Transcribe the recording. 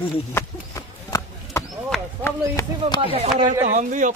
सब लोग इसी में मजा कर रहे हैं तो हम भी।